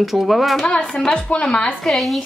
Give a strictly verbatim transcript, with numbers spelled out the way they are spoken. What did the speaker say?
Čuvala. Imala sam baš puno maskara i njih.